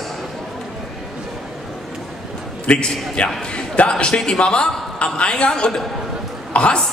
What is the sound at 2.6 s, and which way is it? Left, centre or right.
Speech, left.